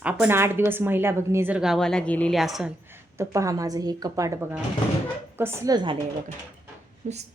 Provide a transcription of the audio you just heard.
आपण 8 दिवस महिला भगिनी जर गावाला गेलेले असाल तर पहा, माझं हे कपाट बघा कसलं झालं आहे बघा. नुसतं.